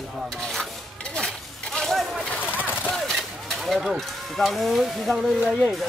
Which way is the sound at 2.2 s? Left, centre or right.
Left.